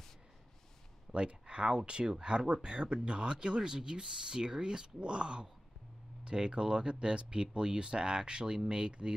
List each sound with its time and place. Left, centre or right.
1.1 s speech: right